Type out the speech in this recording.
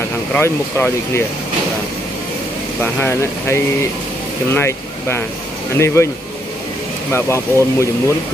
ខាងក្រោយមុខក្រោយដូចគ្នាបាទបាទហើយចំណែកបាទអានេះវិញបាទបងប្អូនមួយចំនួន។